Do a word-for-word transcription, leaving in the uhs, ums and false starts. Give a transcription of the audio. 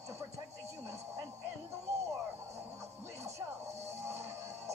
To protect the humans and end the war. Lin Chung.